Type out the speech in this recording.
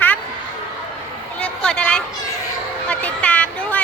ครับ อย่าลืมกดอะไร กดติดตามด้วย